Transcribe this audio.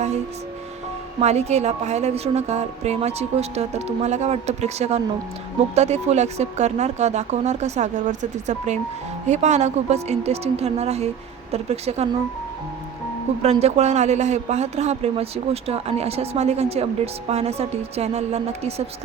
आहे. मालिकेला पाहायला विसरू नका, प्रेमाची गोष्ट. तर तुम्हाला काय वाटतं प्रेक्षकांनो, मुक्ता ते फुल ॲक्सेप्ट करणार का, दाखवणार का सागरवरचं तिचं प्रेम? हे पाहणं खूपच इंटरेस्टिंग ठरणार आहे. तर प्रेक्षकांनो, खूप रंजक वळण आलेलं आहे. पाहत रहा प्रेमाची गोष्ट आणि अशाच मालिकांचे अपडेट्स पाहण्यासाठी चॅनलला नक्की सबस्क्राईब.